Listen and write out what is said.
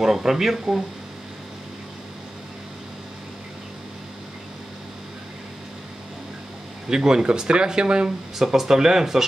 В пробирку. Легонько встряхиваем, сопоставляем со